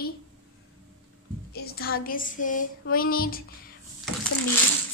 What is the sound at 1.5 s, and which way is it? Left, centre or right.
A woman's voice, left.